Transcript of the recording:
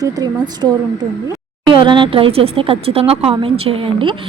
To 3 months store ఉంటుంది. ఎవరైనా try చేస్తే ఖచ్చితంగా కామెంట్ చేయండి.